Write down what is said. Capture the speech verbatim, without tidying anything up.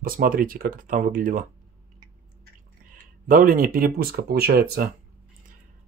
Посмотрите, как это там выглядело. Давление перепуска получается.